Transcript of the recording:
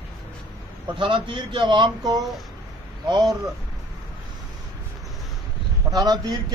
पठाना तीर के अवाम को और पठाना तीर के।